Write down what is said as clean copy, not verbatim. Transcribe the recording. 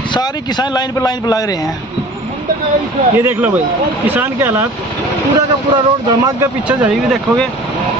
सारे किसान लाइन पर लाइन पर लग रहे हैं। ये देख लो भाई किसान के हालात, पूरा का पूरा रोड धमाक के पीछे जाई भी देखोगे।